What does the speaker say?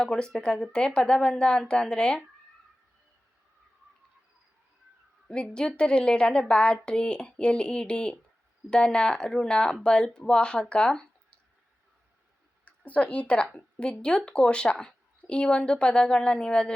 ಗೊಳಿಸ್ಬೇಕಾಗುತ್ತೆ. ಪದಬಂಧ ಅಂತ ಅಂದರೆ ವಿದ್ಯುತ್ ರಿಲೇಟ್, ಅಂದರೆ ಬ್ಯಾಟ್ರಿ, LED, ಧನ, ಋಣ, ಬಲ್ಬ್, ವಾಹಕ. ಸೊ ಈ ಥರ ವಿದ್ಯುತ್ ಕೋಶ, ಈ ಒಂದು ಪದಗಳನ್ನ ನೀವು.